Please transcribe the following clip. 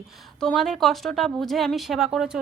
তোমাদের কষ্টটা বুঝে আমি সেবা করে।